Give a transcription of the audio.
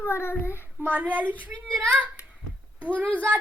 Bu arada. Manuel 3000 lira. Bunun zaten.